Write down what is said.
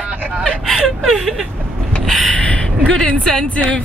Good incentive.